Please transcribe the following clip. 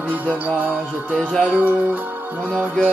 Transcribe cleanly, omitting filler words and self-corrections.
Évidemment, j'étais jaloux, mon orgueil.